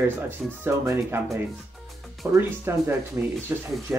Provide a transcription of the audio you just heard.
I've seen so many campaigns. What really stands out to me is just how